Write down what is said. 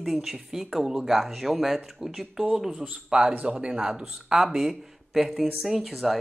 Identifica o lugar geométrico de todos os pares ordenados AB pertencentes a